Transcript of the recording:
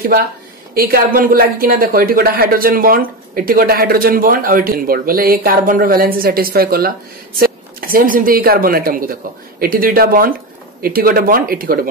ଦେଖିବା ଏଇ କାର୍ବନ କୁ ଲାଗିକିନା ଦେଖ, ଏଠି ଗୋଟେ ହାଇଡ୍ରୋଜେନ ବଣ୍ଡ, ଏଠି ଗୋଟେ ହାଇଡ୍ରୋଜେନ ବଣ୍ଡ ଆଉ ଏଠି ବଣ୍ଡ ବୋଲେ ଏ କାର୍ବନ ର ଭ୍ୟାଲେନ୍ସି ସାଟିସ୍ଫାଏ କଲା। ସେମ୍ ସେମିତି ଏଇ କାର୍ବନ ଆଟମ କୁ ଦେଖ, ଏଠି ଦୁଇଟା ବଣ୍ଡ, ଏଠି ଗୋଟେ ବଣ୍ଡ, ଏଠି ଗୋଟେ।